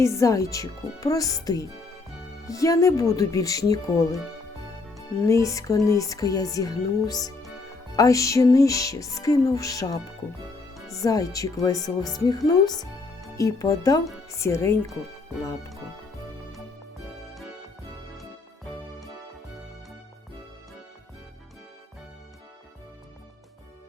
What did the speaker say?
Зайчику, прости, я не буду більш ніколи. Низько-низько я зігнувсь, а ще нижче скинув шапку. Зайчик весело всміхнувся і подав сіреньку лапку.